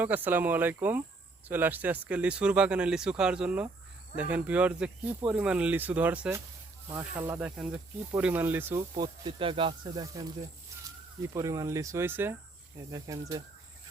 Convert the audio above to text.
আসসালামু আলাইকুম। চলে আসছি আজকে লিচুর বাগানে লিচু খাওয়ার জন্য। দেখেন ভিউয়ার যে কি পরিমাণ লিচু ধরছে, মাশাআল্লাহ। দেখেন যে কি পরিমাণ লিচু, প্রত্যেকটা গাছে দেখেন যে কি পরিমাণ লিচু হয়েছে। এই দেখেন যে।